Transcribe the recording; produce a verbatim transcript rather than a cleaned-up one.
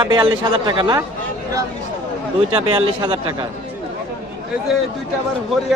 বিয়াল্লিশ হাজার টাকা না? দুইটা বিয়াল্লিশ হাজার টাকা। এই যে দুইটা আবার হরিয়ানা।